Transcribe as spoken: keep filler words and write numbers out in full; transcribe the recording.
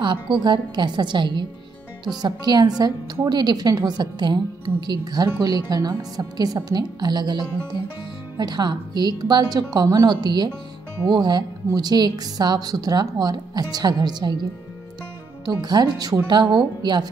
आपको घर कैसा चाहिए? तो सबके आंसर थोड़े डिफरेंट हो सकते हैं, क्योंकि घर को लेकर ना सबके सपने अलग अलग होते हैं। बट हाँ, एक बात जो कॉमन होती है वो है मुझे एक साफ़ सुथरा और अच्छा घर चाहिए। तो घर छोटा हो या फिर।